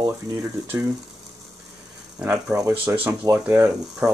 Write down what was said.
if you needed it to. And I'd probably say something like that. It would probably